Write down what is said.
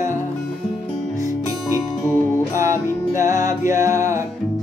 Itit ko amin na biyag.